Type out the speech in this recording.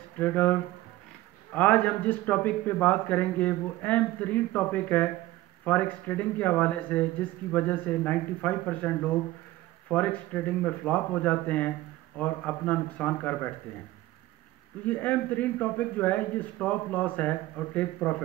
Trader. आज हम जिस टॉपिक पे बात करेंगे वो अहम तरीन टॉपिक है फॉरेक्स ट्रेडिंग के हवाले से, जिसकी वजह से 95% लोग फॉरेक्स ट्रेडिंग में फ्लॉप हो जाते हैं और अपना नुकसान कर बैठते हैं। तो ये अहम तरीन टॉपिक जो है ये स्टॉप लॉस है और टेक प्रॉफिट।